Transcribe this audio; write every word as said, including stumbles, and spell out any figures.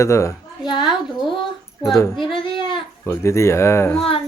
ಅದು? ಯಾವುದು? ಒಗ್ದಿರೋದೆಯಾ. ಒಗ್ದಿದೀಯಾ? ಹ್ಞೂ.